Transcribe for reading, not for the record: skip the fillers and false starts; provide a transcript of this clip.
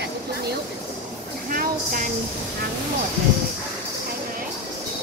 ทุกๆนิ้ว เท่ากันทั้งหมดเลยใช่ไหม?